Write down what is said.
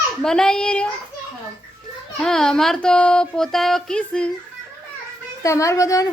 બનાવીએ રહ્યો. હા, અમાર તો પોતા કીસ તમારું બધાનું.